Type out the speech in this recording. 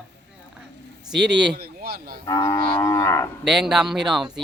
สีดี แดงดำพี่น้องสี